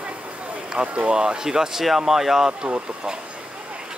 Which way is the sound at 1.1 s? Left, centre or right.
Right.